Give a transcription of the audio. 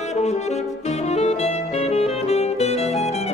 (no speech)